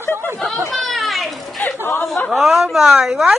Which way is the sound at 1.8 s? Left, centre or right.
Left.